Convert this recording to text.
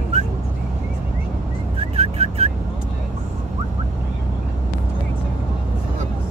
(no speech)